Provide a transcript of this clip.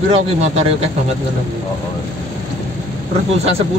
Piro ki motore akeh banget ngono kuwi. Oh. Terus pulsa 10.